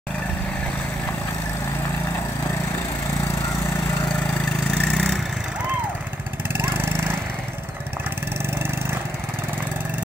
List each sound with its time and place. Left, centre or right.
4.9 s vehicle: centre
6.5 s lawn mower: right